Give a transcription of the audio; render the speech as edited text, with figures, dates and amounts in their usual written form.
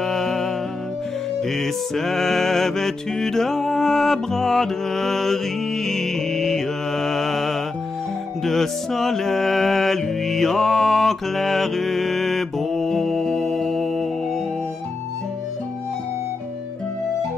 Et s'est vêtu de broderie, de soleil luisant clair et beau.